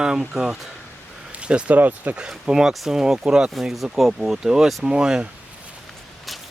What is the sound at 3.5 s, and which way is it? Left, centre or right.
Speech, centre.